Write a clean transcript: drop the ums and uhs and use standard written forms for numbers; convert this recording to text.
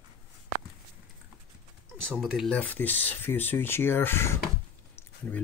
Somebody left this fuse switch here, and we